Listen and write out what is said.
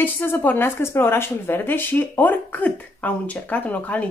Decisă să pornească spre orașul verde și oricât au încercat în localnicii.